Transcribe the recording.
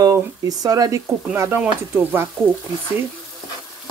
So it's already cooked now. I don't want it to overcook, you see.